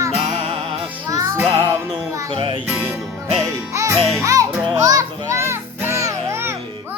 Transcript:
Нашу славну Україну, гей, гей, розвеселимо.